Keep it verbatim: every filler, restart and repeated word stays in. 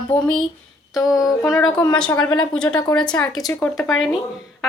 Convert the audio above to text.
বমি। তো কোনো রকম মা সকালবেলা পুজোটা করেছে, আর কিছুই করতে পারেনি।